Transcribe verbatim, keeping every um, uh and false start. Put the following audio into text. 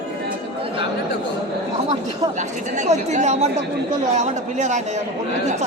আমারটা করছি না, আমারটা কোন কলে হয়, আমারটা প্লেয়ার হয় নাই।